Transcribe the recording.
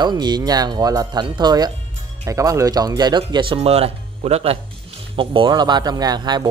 Nhẹ nhàng gọi là thảnh thơi á, thì các bác lựa chọn dây đất, dây summer này của đất đây. Một bộ nó là 300 ngàn, hai bộ.